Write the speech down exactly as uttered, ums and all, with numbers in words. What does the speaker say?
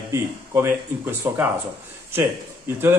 B, come in questo caso. Cioè, il teorema